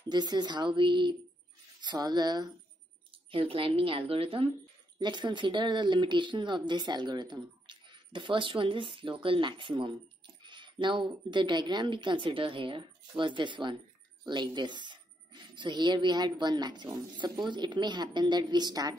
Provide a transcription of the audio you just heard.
This is how we solve the hillclimbing algorithm. Let's consider the limitations of this algorithm. The first one is local maximum. Now the diagram we consider here was this one, like this. So here we had one maximum. Suppose it may happen that we start